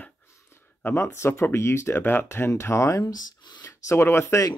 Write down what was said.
A month, so I've probably used it about 10 times. So what do I think?